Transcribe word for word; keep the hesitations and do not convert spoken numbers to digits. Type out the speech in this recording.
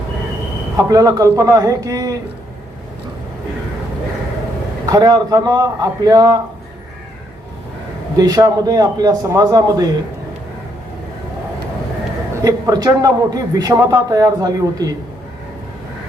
आपल्याला कल्पना आहे की खऱ्या अर्थानं आपल्या देशामध्ये, आपल्या समाजामध्ये एक प्रचंड मोठी विषमता तयार झाली होती.